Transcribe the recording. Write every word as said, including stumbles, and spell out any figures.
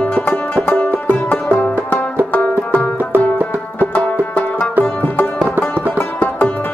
(no speech)